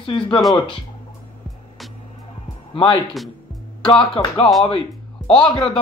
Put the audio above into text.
Izbele oči. Majke mi. Kakav ga ovaj. Ograda.